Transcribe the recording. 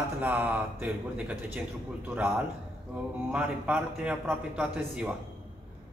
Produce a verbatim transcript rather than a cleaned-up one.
La târguri de către Centrul Cultural, în mare parte aproape toată ziua.